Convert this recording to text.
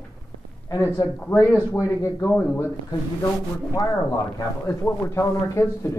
And it's the greatest way to get going with it because you don't require a lot of capital. It's what we're telling our kids to do.